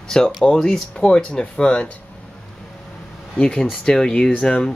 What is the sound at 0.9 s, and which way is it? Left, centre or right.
Speech, centre.